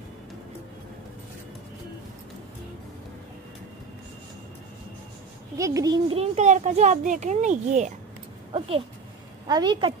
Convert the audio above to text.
ये green green colour का जो आप देख रहे हैं ना, ये है। ओके, अभी।